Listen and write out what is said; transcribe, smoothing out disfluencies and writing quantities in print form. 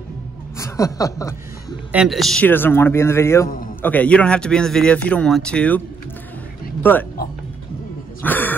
And she doesn't want to be in the video? Okay, you don't have to be in the video if you don't want to. But.